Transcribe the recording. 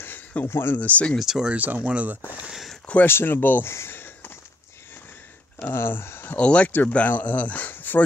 One of the signatories on one of the questionable elector